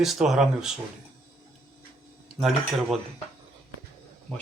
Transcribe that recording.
100 грамів солі на літр води.